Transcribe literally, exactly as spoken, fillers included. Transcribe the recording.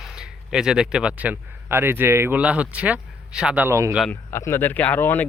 এই যে দেখতে পাচ্ছেন। আর এই যে এগুলা হচ্ছে সাদা লঙ্গান। আপনাদেরকে আরও অনেক।